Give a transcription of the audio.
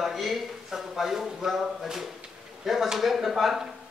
Lagi satu payung, dua baju. Ya, Pak Sugeng ke depan.